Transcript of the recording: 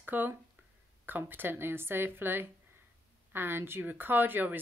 Competently and safely, and you record your